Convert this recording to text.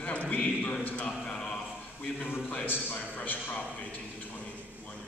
The time we learned to knock that off, we had been replaced by a fresh crop of 18 to 21.